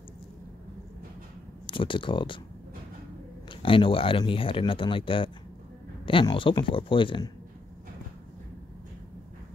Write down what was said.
What's it called? I didn't know what item he had or nothing like that. Damn, I was hoping for a poison.